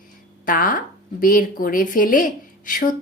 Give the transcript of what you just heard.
তা বের করে ফেলে।